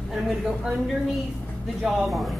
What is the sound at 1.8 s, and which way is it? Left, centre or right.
Speech, centre.